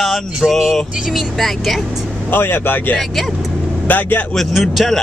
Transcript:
Did you mean baguette? Oh yeah, baguette. Baguette. Baguette with Nutella.